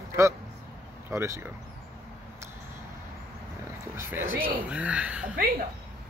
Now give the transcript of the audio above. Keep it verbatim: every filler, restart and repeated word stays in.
Up. Oh, there she go. Yeah, of course, Fancy's over there. Abina.